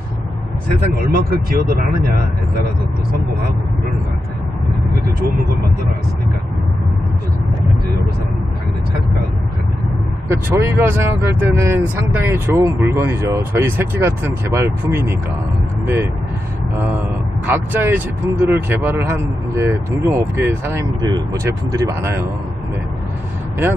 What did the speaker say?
세상에 얼만큼 기여도를 하느냐에 따라서 또 성공하고 그러는 것 같아요. 그래도 좋은 물건 만들어 놨으니까 또 이제 여러 사람 당연히 찾을 것 같아요. 그러니까 저희가 생각할 때는 상당히 좋은 물건이죠. 저희 새끼 같은 개발품이니까. 근데 각자의 제품들을 개발을 한 이제 동종업계 사장님들 뭐 제품들이 많아요. 근데 그냥.